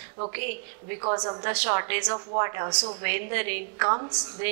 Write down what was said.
Okay, because of the shortage of water. So when the rain comes,